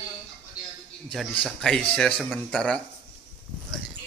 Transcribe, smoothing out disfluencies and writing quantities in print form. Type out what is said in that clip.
Jadi sakai saya sementara.